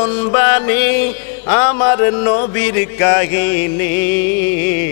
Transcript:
বাণী আমার নবীর কাহিনী।